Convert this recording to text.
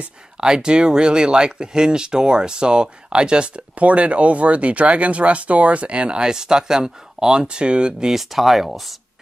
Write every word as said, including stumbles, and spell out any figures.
I do really like the hinge doors, so I just ported over the Dragon's Rest doors and I stuck them onto these tiles.